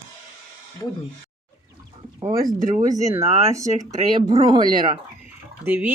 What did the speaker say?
Будні. Ось, друзі, наших три бройлера. Дивіться.